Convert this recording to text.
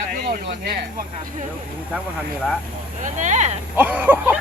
คือเอาโดนแท้ เดี๋ยวจักว่าคันนี้ละ เออแน่